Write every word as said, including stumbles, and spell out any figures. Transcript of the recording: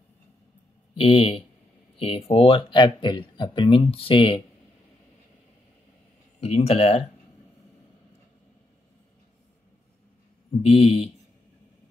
A. A for apple. Apple means seb. Green color. B.